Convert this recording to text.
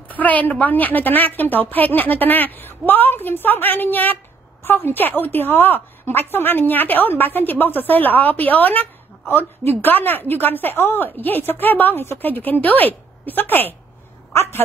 Friend របស់អ្នកនៅតាណាខ្ញុំត្រូវ page អ្នកនៅតាណាបងខ្ញុំសូមអនុញ្ញាតផុសអញ្ចេះឧទាហរណ៍មិនបាច់សូមអនុញ្ញាតទេអូនបើសិនជាបងសរសេរល្អពីអូនណាអូន you gonna say, "Oh yeah, it's okay បង it's okay, you can do it, it's okay." អត់ត្រូវ។